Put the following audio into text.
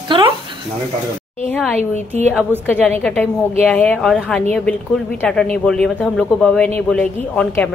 करो। नेहा आई हुई थी, अब उसका जाने का टाइम हो गया है और हानिया बिल्कुल भी टाटा नहीं बोल रही है, मतलब हम लोग को बाबा नहीं बोलेगी ऑन कैमरा।